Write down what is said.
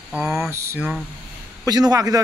哦，行，不行的话给他。